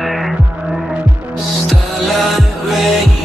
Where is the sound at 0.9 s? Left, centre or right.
Right.